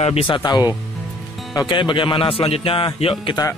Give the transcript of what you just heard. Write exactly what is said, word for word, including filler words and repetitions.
Bisa tahu. Oke, bagaimana selanjutnya? Yuk kita.